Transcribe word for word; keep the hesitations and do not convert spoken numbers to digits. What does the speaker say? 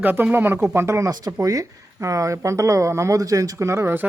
గతంలో మనకు పంటలు నష్టపోయి ఆ, పంటలు నమోదు చేయించుకున్నారు వ్యవసాయ.